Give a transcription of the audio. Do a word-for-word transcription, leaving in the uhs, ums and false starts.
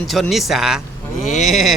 ชนนิสานี่